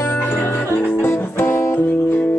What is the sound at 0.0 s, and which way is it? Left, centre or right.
Music, left.